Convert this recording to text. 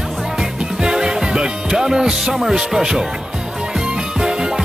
The Donna Summer Special.